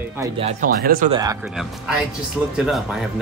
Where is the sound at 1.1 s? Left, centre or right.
Centre.